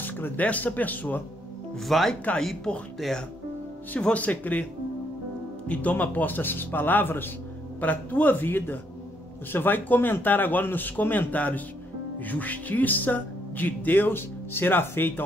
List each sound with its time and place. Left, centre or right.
0.0 s speech: left
1.8 s speech: centre
2.3 s speech: centre
4.0 s speech: left
5.7 s speech: left